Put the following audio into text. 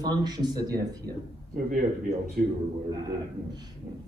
Functions that you have here. So they have to be L2 or whatever.